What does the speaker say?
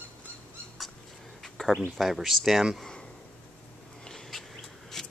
Carbon fiber stem.